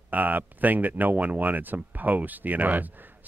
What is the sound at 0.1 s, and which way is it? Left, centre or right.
Speech, right.